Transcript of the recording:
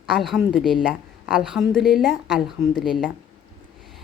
আলহামদুলিল্লাহ, আলহামদুলিল্লাহ, আলহামদুলিল্লাহ।